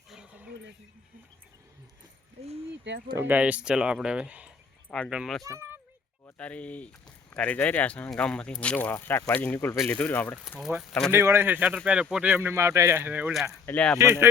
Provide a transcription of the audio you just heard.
તો ગાઈસ, ચલો આપણે હવે આગળ મળશે. અત્યારે ઘરે જઈ રહ્યા છે ગામમાંથી. જો આ શાકભાજી નિકુલ ભાઈ લીધું રહ્યું આપણે. ઠંડી વળે છે, શટર પહેલે પોતે એમને આવતા રહ્યા છે ઓલા. એટલે આ મને.